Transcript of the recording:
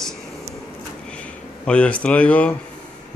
Hoy os traigo.